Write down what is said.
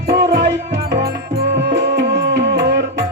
পুরাইতাম অন্তর।